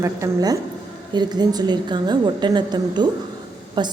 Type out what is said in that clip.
வட்டமில் இருக்குதுன்னு சொல்லியிருக்காங்க. ஒட்டநத்தம் டு.